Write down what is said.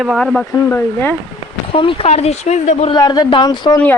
Var bakın böyle. Tommy kardeşimiz de buralarda danson.